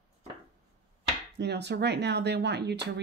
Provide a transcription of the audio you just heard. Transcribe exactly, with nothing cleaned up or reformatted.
You know, so right now they want you to